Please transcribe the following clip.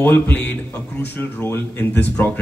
All played a crucial role in this progress.